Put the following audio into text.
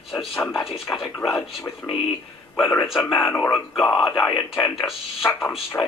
So somebody's got a grudge with me. Whether it's a man or a god, I intend to set them straight.